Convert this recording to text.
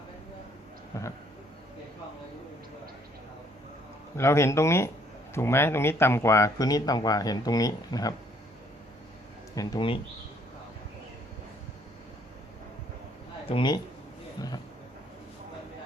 นะฮะ เราเห็นตรงนี้ถูกไหมตรงนี้ต่ำกว่าคือนี้ต่ำกว่าเห็นตรงนี้นะครับ เห็นตรงนี้ ตรงนี้ นะครับ